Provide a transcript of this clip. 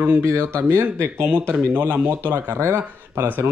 Un video también de cómo terminó la moto la carrera para hacer un